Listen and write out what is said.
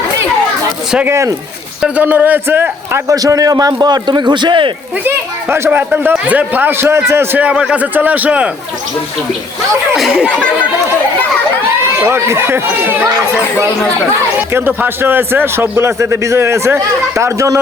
Second এর জন্য রয়েছে আকর্ষণীয় মামপট। তুমি খুশি? হয়, সবাই হাত তালি দাও। যে ফার্স্ট হয়েছে সে আমার কাছে চলে আসো। ওকে। কিন্তু ফার্স্ট হয়েছে, সবগুলোর সাথে বিজয় হয়েছে, তার জন্য।